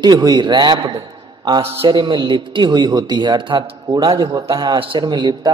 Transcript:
हुई, रैप्ड, आश्चर्य में लिपटी हुई होती है, अर्थात कूड़ा जो होता है आश्चर्य में लिपटा।